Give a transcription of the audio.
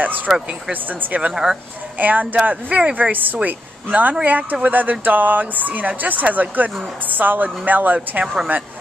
That stroking Kristen's given her. And very, very sweet. Non-reactive with other dogs, you know, just has a good, solid, mellow temperament.